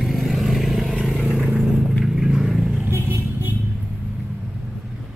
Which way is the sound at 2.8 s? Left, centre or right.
Right.